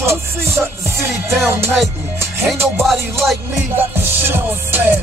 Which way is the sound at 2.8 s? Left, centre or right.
Centre.